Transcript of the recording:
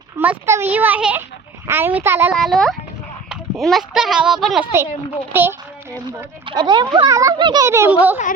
मस्त व्ह्यू आहे आणि मी चालायला आलो. मस्त हवा पण मस्त आहे. ते रेम्बो आलाच नाही काय रेम्बो?